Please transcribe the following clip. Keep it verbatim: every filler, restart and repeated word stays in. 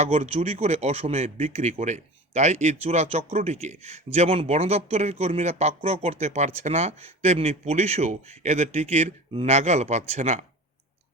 আগর চুরি করে অসমে বিক্রি করে। তাই এই চোরা চক্রটিকে যেমন বন দপ্তরের কর্মীরা পাকড়াও করতে পারছে না, তেমনি পুলিশও এদের টিকির নাগাল পাচ্ছে না।